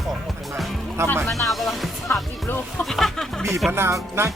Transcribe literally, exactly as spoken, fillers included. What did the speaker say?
ของหมดไปแล้ว ทำใหม่ หั่นมะนาวประมาณสามสิบลูก บีบมะนาวน่า